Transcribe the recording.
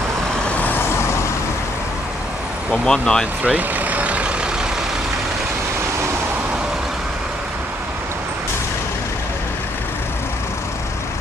1193.